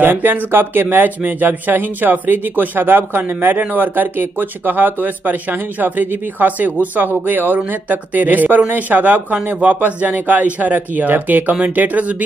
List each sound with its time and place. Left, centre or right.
0.0 s speech: right